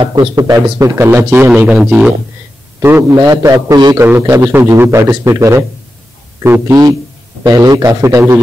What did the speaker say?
आपको इस पर पार्टिसिपेट करना चाहिए या नहीं करना चाहिए। तो मैं तो आपको ये कहूँगा कि आप इसमें ज़रूर पार्टिसिपेट करें, क्योंकि पहले ही काफ़ी टाइम से।